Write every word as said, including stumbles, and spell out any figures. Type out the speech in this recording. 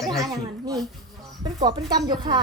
ไปหาอย่างนั้นนี่ เป็นกอบเป็นกำอยู่ค่ะ.